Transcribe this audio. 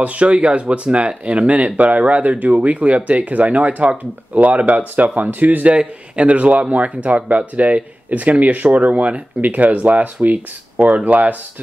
I'll show you guys what's in that in a minute, but I rather do a weekly update because I know I talked a lot about stuff on Tuesday, and there's a lot more I can talk about today. It's going to be a shorter one because last week's or last